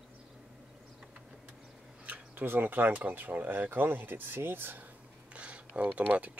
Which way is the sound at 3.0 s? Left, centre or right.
Right.